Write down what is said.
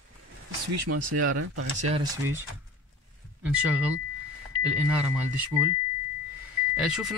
ال switch مال السيارة، طبعا السيارة switch، نشغل الإنارة مال دشبول. شوف.